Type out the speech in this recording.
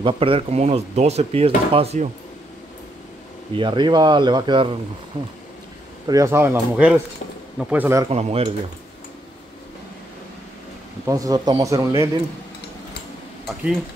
Va a perder como unos 12 pies de espacio. Y arriba le va a quedar... Pero ya saben, las mujeres, no puedes alegar con las mujeres, viejo. Entonces ahorita vamos a hacer un landing aquí.